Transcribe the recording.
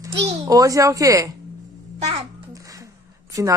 Sim. Hoje é o quê? Pato. Final.